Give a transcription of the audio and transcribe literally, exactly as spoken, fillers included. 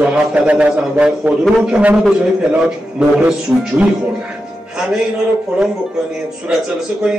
هفت عدد از انواع خودرو که حالا به جای پلاک مهر سودجویی خوردند. همه اینا رو پلمب بکنیم، صورت جلسه کنیم.